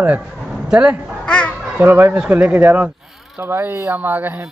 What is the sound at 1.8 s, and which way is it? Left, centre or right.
Speech, right.